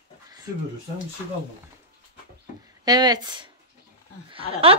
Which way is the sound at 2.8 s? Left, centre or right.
Centre.